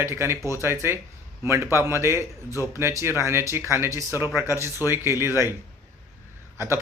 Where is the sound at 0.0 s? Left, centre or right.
Right.